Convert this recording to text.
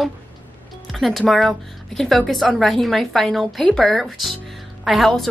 And then tomorrow I can focus on writing my final paper, which I also